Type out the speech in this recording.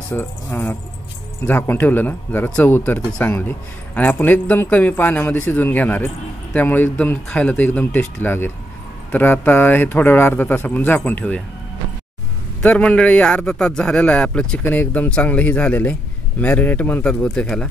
असं झाकून ठेवलं ना जरा चव उतरते चांगली. आणि आपण एकदम कमी पाण्यामध्ये शिजवून घेणार आहे, त्यामुळे एकदम खायला तर एकदम टेस्टी लागेल. तर आता हे थोड्या वेळ अर्धा तास आपण झाकून ठेवूया. तर मंडळी अर्धा तास झालेला आहे, आपलं चिकन एकदम चांगलंही झालेलं आहे. मॅरिनेट म्हणतात बहुतेक ह्याला.